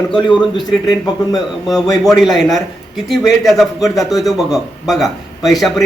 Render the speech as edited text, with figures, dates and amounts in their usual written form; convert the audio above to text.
कणकवलीवरून दुसरी ट्रेन पकडून वैभववाडीला येणार. किती वेळ त्याचा फुकट जातोय तो बघा. पैशापरी.